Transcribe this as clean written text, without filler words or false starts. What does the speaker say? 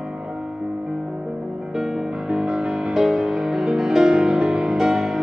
(no speech)